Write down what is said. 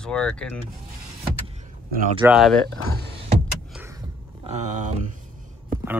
Working, and I'll drive it. I don't